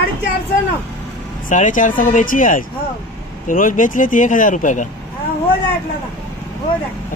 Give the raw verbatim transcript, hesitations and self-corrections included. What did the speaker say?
साढ़े चार सौ ना। साढ़े चार सौ को बेची है आज? हाँ। तो रोज बेच लेती है एक हजार रुपए का? हाँ, हो जाए इतना हो जाए।